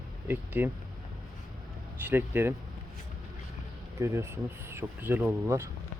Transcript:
Ektiğim çileklerim görüyorsunuz, çok güzel oldular.